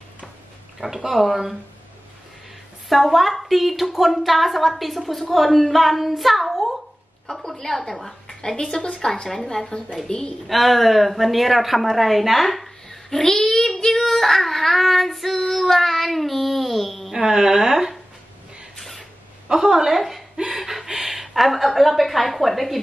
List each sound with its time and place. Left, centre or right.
0.7 s speech: centre
2.9 s a woman's voice: centre
7.3 s a sound: left
7.9 s a woman's voice: centre
8.4 s a woman's voice: left; by 9.7 s centre
10.0 s a woman's voice: left
10.4 s a woman's voice: centre
12.8 s a sound: centre
13.8 s child singing: centre
17.3 s speech: right
19.5 s speech: centre
20.0 s a sound: centre
20.5 s a woman's voice: centre